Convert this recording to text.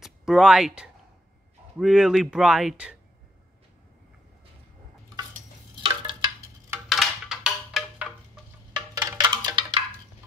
It's bright. Really bright.